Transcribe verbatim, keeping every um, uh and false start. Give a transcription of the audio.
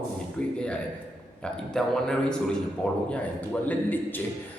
မြင်တွေ့ခဲ့ရတယ်။အဲ Ethan Nwaneri ဆိုလို့ရှိရင်ဘောလုံးရရင် သူကလက်လက်ကျဲ။